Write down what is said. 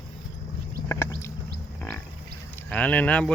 આને ના બોલ.